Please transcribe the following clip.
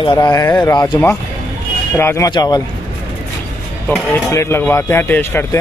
लगा रहा है राजमा चावल, तो एक प्लेट लगवाते हैं, टेस्ट करते हैं।